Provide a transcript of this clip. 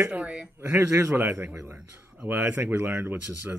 Story. Here's what I think we learned. What I think we learned, which is